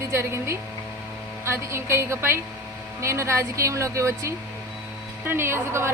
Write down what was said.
జరిగింది. అది ఇంకా ఇకపై నేను రాజకీయంలోకి వచ్చి నియోజకవర్గ.